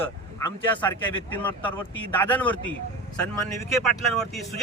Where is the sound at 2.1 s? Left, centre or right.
Centre.